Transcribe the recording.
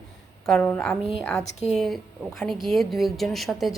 কারণ আমি আজকে ওখানে গিয়ে দু একজনের সাথে।